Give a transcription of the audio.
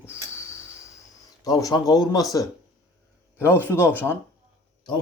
Tavşan kavurması. Pilav üstü tavşan.